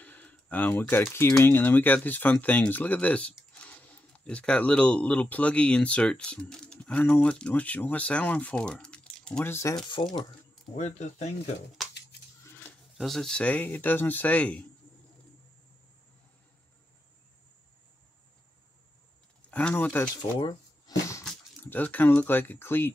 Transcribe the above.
We've got a key ring, and then we got these fun things. Look at this. It's got little pluggy inserts. I don't know what's that one for. What is that for? Where'd the thing go? Does it say? It doesn't say. I don't know what that's for. It does kind of look like a cleat.